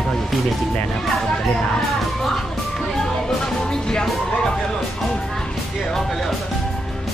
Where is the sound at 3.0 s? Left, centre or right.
Centre.